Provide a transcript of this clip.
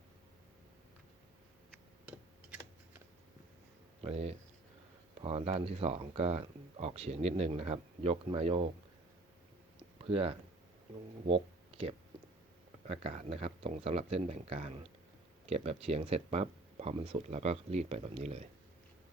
อันนี้ พอด้านที่2ก็ออกเฉียงนิดนึงนะครับยกขึ้นมาโยก เพื่อ วกเก็บ อากาศนะครับตรงสำหรับเส้นแบ่งกลาง เก็บแบบเฉียงเสร็จปั๊บพอมันสุดแล้วก็รีดไปแบบนี้เลย